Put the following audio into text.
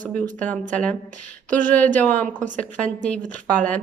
Sobie ustalam cele, to, że działałam konsekwentnie i wytrwale.